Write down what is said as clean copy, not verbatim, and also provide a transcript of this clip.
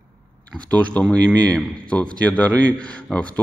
в то, что мы имеем, в те дары, в то,